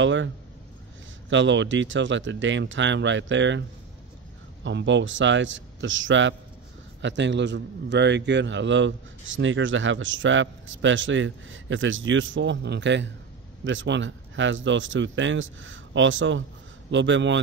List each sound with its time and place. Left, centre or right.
0.0 s a man's voice: right
1.3 s a man's voice: right
4.6 s a man's voice: right